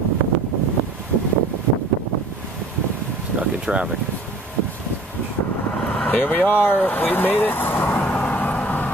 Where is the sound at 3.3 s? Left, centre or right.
Centre.